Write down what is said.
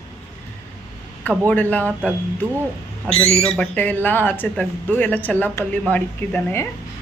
ಕಬೋರ್ಡೆಲ್ಲ ತೆಗೆದು, ಅದರಲ್ಲಿರೋ ಬಟ್ಟೆ ಎಲ್ಲ ಆಚೆ ತೆಗೆದು ಎಲ್ಲ ಚಲ್ಲಪಲ್ಲಿ ಮಾಡಿಕ್ಕಿದ್ದಾನೆ.